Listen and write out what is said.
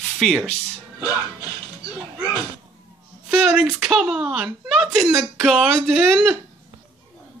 Fierce. Pharynx, come on! Not in the garden!